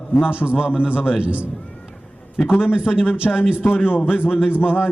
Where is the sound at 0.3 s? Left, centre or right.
Right.